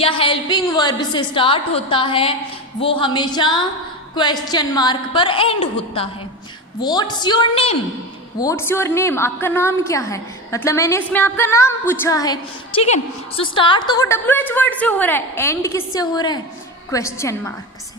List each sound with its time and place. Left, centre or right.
0.0 s a woman's voice: centre